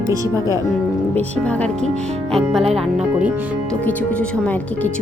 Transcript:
বেশিরভাগ আর কি একবেলায় রান্না করি। তো কিছু কিছু সময় আর কি কিছু।